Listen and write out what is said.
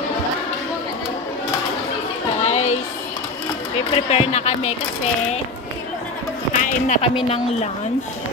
Guys, prepare na kami kasi kain na kami ng lunch.